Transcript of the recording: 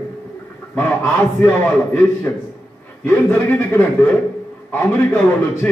మనం ఆసియా వాళ్ళ, ఏషియన్స్. ఏం జరిగింది ఇక్కడంటే అమెరికా వాళ్ళు వచ్చి.